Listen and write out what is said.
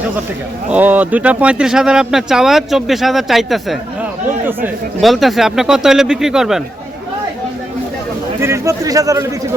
ও, দুইটা 35,000 আপনার চাওয়া, 24,000 চাইতেছে, বলতেছে। আপনি কত হলে বিক্রি করবেন? 30-32 হাজার হলে বিক্রি।